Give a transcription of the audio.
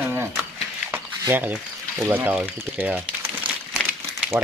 Ngát rồi chứ. Ôi là trời, cái kìa. Quá.